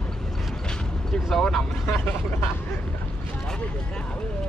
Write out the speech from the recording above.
Chiếc số nằm.